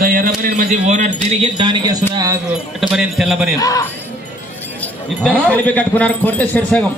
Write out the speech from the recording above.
ఎర్ర బనియన్ మంచి ఓనర్ దీనికి, దానికి బనియన్ తెల్ల బనియన్ ఇద్దరు కలిపి కట్టుకున్నారు. కొడితే సిరసగం.